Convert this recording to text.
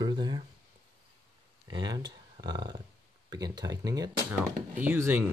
Screw there, and begin tightening it. Now, using